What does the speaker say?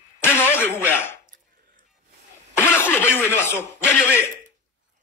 Then ọ ghe vbe uwẹ a? U ma na kulo obọ ye uwẹ ne wa sọ, wẹ ni ovbe.